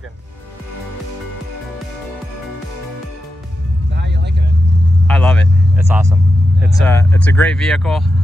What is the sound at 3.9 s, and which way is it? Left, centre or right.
Vehicle, right.